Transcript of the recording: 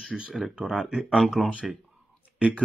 Électoral est enclenché et que.